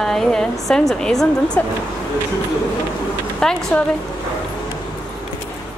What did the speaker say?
Yeah. Sounds amazing, doesn't it? Thanks, Robbie.